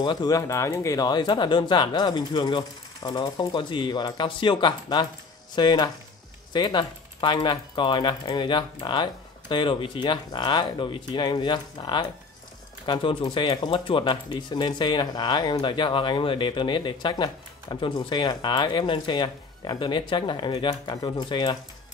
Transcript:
Các thứ này. Đấy, những cái đó thì rất là đơn giản, rất là bình thường rồi, nó không có gì gọi là cao siêu cả. Đây, C này, Z này, phanh này, còi này, anh thấy chưa? Đấy, T đổi vị trí này, đấy, đổi vị trí này em thấy chưa? Đấy, Ctrl xuống C này, không mất chuột này, đi lên C này, đấy em thấy chưa? Hoặc anh em để Alternate để check này, Ctrl xuống C này, đấy, F lên C này, để Alternate check này, em thấy chưa? Ctrl xuống C này.